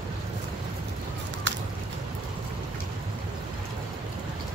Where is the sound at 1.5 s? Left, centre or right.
Right.